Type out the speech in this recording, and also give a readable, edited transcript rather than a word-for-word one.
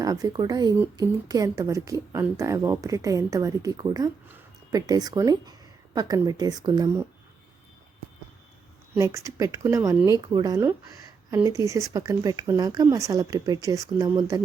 అవి కూడా ఇంకేంతవరకు, అంత ఎవాపరేట్ అయ్యేంత వరకు కూడా పెట్టేసుకొని పక్కన పెట్టేసుకుందాము. నెక్స్ట్ పెట్టుకున్నవన్నీ కూడాను అన్నీ తీసేసి పక్కన పెట్టుకున్నాక మసాలా ప్రిపేర్ చేసుకుందాము. దాన్ని.